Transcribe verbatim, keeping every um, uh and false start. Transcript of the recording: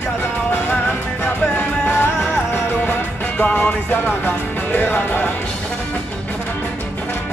Ja tää on lämmin ja pehmeä, ruma, kaunis ja rakas elämä.